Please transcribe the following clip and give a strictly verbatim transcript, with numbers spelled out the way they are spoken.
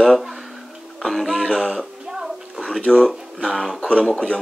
Ambwira uburyo nakoramo kugira.